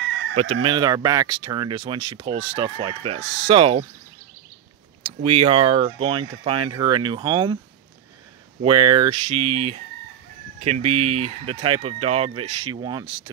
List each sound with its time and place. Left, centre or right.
0.0 s chicken: right
0.6 s speech: centre
5.0 s speech: centre
8.5 s speech: centre